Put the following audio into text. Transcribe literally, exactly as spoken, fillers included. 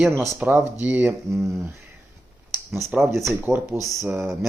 Насправді, насправді цей корпус.